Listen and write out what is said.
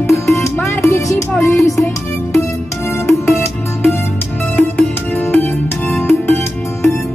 Marketing Paulista, hein?